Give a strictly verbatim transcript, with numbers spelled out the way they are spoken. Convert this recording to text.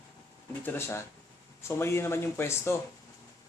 Dito na siya. So, mali naman yung pwesto.